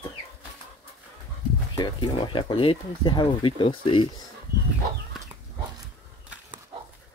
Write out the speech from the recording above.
Chega aqui, eu mostrar a colheita e encerrar o vídeo pra vocês.